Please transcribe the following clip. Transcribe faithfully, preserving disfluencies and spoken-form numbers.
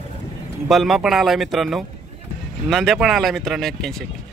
बलमा पण आलाय मित्रांनो, नंद्या पण आलाय मित्रांनो एक्क्याऐंशी.